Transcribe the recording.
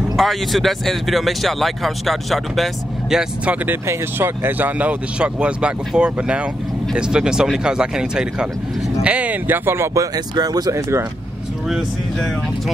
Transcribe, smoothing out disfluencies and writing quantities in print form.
All right, YouTube, that's the end of this video. Make sure y'all like, comment, subscribe to y'all do best. Yes, Tonka did paint his truck. As y'all know, this truck was black before, but now it's flipping so many colors I can't even tell you the color. And y'all follow my boy on Instagram. What's your Instagram? Too Real CJ on.